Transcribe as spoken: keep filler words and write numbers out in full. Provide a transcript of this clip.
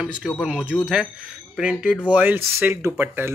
इसके ऊपर मौजूद है। Printed voile silk दुपट्टा।